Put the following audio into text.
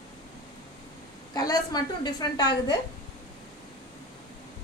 Colours மட்டும் different ஆகுது.